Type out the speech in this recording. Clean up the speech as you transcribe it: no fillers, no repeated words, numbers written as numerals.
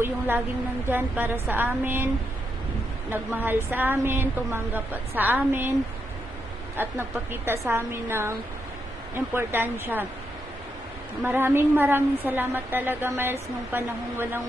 Yung laging nandyan para sa amin, nagmahal sa amin, tumanggap sa amin, at nagpakita sa amin ng importansya. Maraming maraming salamat talaga, Miles, nung panahong walang